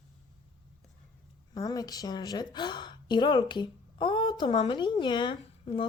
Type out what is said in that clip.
Mamy księżyc. I rolki. O, to mamy linię. No.